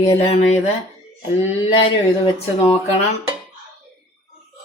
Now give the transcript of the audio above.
ഇത്. എല്ലാവരും ഇത് വെച്ച് നോക്കണം.